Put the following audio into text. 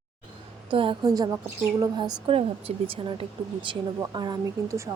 তো এখন জামা কাপড়গুলো ভাঁজ করে ভাবছি বিছানাটা একটু গুছিয়ে নেবো। আর আমি কিন্তু